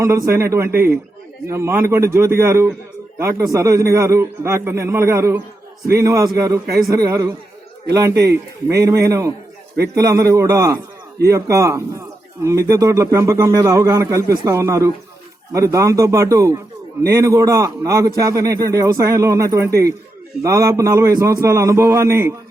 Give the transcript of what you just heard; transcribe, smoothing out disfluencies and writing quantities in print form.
Founders అయినటువంటి మానుకొండ జ్యోతి గారు, doctor Sarojini గారు, డాక్టర్ నిర్మల్ గారు, శ్రీనివాస్ గారు, కైసర్ గారు, ఇలాంటి మెయిన్ వ్యక్తులందరూ కూడా ఈ యొక్క మిద్దె తోటల పెంపకం మీద అవగాహన కల్పిస్తా ఉన్నారు. మరి దాంతోపాటు నేను కూడా నాకు చేతనేటువంటి వ్యవసాయంలో ఉన్నటువంటి దాదాపు 40 సంవత్సరాల అనుభవాన్ని